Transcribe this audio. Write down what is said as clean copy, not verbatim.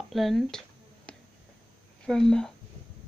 Scotland from.